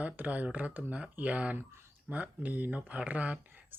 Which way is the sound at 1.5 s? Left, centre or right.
Right.